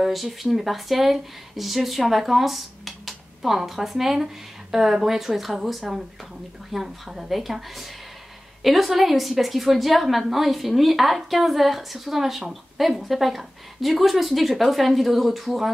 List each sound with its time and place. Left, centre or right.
0.0 s a woman's voice: centre